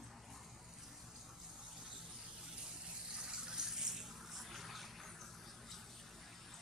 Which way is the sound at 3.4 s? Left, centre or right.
Centre.